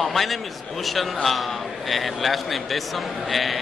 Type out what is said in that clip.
My name is Bhushan, and last name Desam, and